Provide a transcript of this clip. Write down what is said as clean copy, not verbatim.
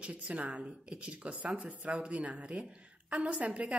Eccezionali e circostanze straordinarie hanno sempre